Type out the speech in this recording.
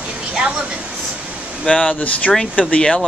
In the elements. The strength of the elements.